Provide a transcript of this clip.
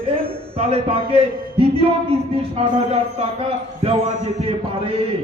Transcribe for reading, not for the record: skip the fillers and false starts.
তাহলে তাকে দ্বিতীয় কিস্তি 60,000 টাকা দেওয়া যেতে পারে।